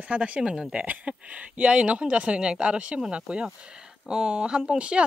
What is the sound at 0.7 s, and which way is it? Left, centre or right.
Speech, right.